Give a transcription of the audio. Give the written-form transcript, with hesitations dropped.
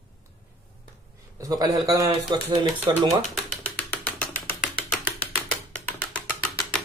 इसको पहले हल्का मैं इसको अच्छे से मिक्स कर लूंगा।